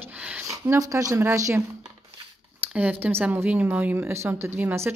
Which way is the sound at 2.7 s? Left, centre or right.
Right.